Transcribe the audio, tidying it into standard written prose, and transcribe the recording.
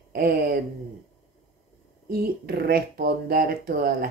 Y responder todas las